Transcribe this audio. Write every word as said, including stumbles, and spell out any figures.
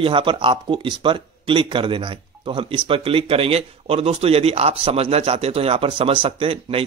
यहाँ पर आपको इस पर क्लिक कर देना है। तो हम इस पर क्लिक करेंगे और दोस्तों यदि आप समझना चाहते हैं तो यहाँ पर समझ सकते हैं, नहीं।